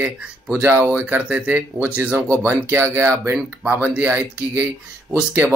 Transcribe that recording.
पूजा वो करते थे, वो चीज़ों को बंद किया गया, बैंड पाबंदी आयद की गई। उसके।